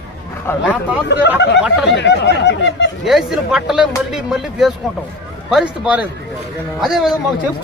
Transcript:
మా తాతకి నాకు బట్టలు వేసిన బట్టలే మళ్ళీ మళ్ళీ వేసుకుంటాం. పరిస్థితి బాగాలేదు. అదేవిధంగా మాకు చెప్పు.